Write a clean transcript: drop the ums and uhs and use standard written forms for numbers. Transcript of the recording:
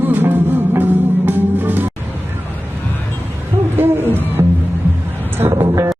Okay.